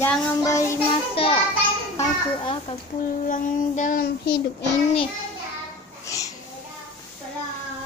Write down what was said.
Jangan beri masa, aku akan pulang dalam hidup ini.